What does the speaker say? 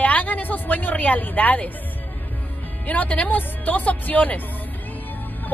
Hagan esos sueños realidades. Tenemos dos opciones.